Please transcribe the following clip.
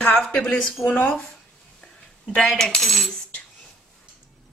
Half tablespoon of dried active yeast.